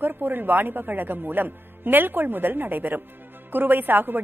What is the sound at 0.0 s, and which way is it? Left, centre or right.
A woman's voice, right.